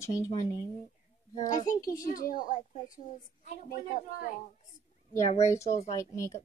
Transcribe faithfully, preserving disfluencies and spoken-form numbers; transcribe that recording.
Change my name. I think you should do it like Rachel's makeup vlogs. Yeah, Rachel's like makeup.